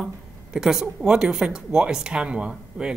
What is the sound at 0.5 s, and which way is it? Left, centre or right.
A woman's voice, centre.